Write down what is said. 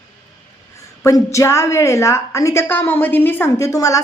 पण ज्या वेळेला आणि त्या कामामध्ये मी सांगते तुम्हाला.